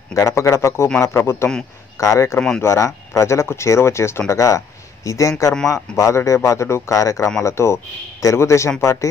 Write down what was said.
గడప గడపకు మన ప్రభుత్వం కార్యక్రమం ద్వారా ప్రజలకు చేరువ చేస్తుండగా, ఇదేం కర్మ బాదుడే బాదుడు కార్యక్రమాలతో తెలుగుదేశం పార్టీ.